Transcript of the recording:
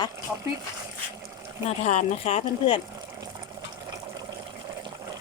เอาพริก น่าทานนะคะเพื่อนๆ